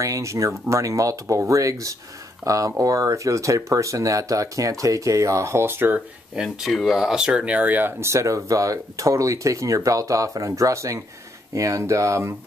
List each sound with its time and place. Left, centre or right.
0.0 s speech: right
6.3 s speech: centre; by 7.9 s right
8.0 s speech: right